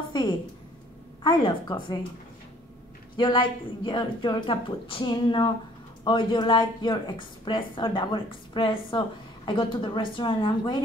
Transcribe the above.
Coffee. I love coffee. You like your cappuccino or you like your espresso, double espresso. I go to the restaurant and I'm waiting.